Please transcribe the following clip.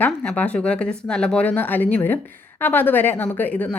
അപ്പോൾ ആ ഷുഗറൊക്കെ ജസ്റ്റ് നല്ലപോലെ ഒന്ന് അലിഞ്ഞു വരും. അപ്പോൾ അതുവരെ നമുക്ക് ഇത്.